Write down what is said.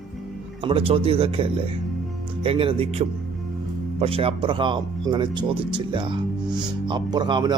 നമ്മുടെ ചോദ്യം ഇതൊക്കെയല്ലേ, എങ്ങനെ നിൽക്കും? പക്ഷെ അബ്രഹാം അങ്ങനെ ചോദിച്ചില്ല. അബ്രഹാമിന്.